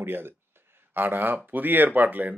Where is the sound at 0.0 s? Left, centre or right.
Right.